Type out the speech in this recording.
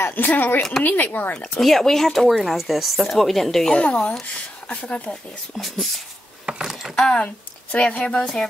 We need to make more room. That's what. Yeah, we have to organize this. That's what we didn't do yet. Oh my gosh. I forgot about these ones. So we have hair bows, hair